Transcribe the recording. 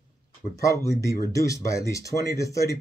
would probably be reduced by at least 20 to 30%